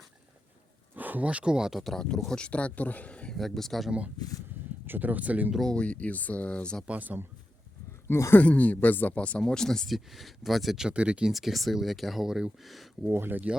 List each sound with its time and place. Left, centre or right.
0.9 s speech: right; by 1.7 s centre
1.7 s speech: centre
2.3 s speech: centre
3.3 s speech: centre
4.9 s speech: right
5.7 s speech: centre
6.8 s speech: right
8.0 s speech: left
8.4 s speech: left
9.4 s speech: centre
9.9 s speech: centre
10.8 s speech: centre
11.3 s speech: centre
13.1 s speech: right